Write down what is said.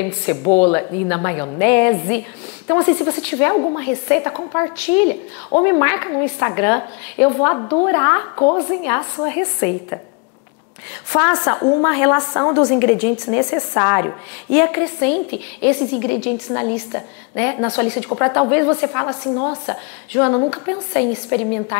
De cebola e na maionese. Então, assim, se você tiver alguma receita, compartilha ou me marca no Instagram, eu vou adorar cozinhar a sua receita. Faça uma relação dos ingredientes necessários e acrescente esses ingredientes na lista, né, na sua lista de compra. Talvez você fale assim: nossa, Joana, nunca pensei em experimentar.